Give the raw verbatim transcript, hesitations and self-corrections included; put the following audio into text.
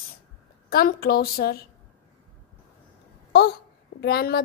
Come closer. Oh, grandmother.